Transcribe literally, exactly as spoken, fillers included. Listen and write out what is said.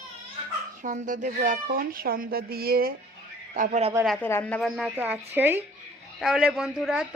সন্ধ্যা দেবো এখন, সন্ধ্যা দিয়ে তারপর আবার রাতে রান্না বান্না তো আছেই। তাহলে বন্ধুরা।